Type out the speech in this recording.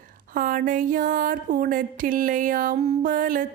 ஆணையார் புணற்றில்லை அம்பல.